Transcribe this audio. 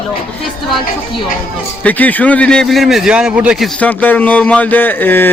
Oldu. Festival çok iyi oldu. Peki şunu dileyebilir miyiz? Yani buradaki standları normalde